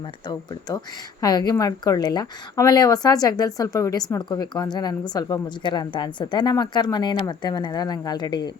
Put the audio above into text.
ಮರ್ತೋಗ್ಬಿಡ್ತು, ಹಾಗಾಗಿ ಮಾಡ್ಕೊಳ್ಳಿಲ್ಲ. ಆಮೇಲೆ ಹೊಸ ಜಾಗದಲ್ಲಿ ಸ್ವಲ್ಪ ವೀಡಿಯೋಸ್ ಮಾಡ್ಕೋಬೇಕು ಅಂದರೆ ನನಗೂ ಸ್ವಲ್ಪ ಮುಜುಗರ ಅಂತ ಅನಿಸುತ್ತೆ. ನಮ್ಮ ಅಕ್ಕರ ಮನೆ, ನಮ್ಮ ಅತ್ತೆ ಮನೆ ಅಂದರೆ ನಂಗೆ ಆಲ್ರೆಡಿ.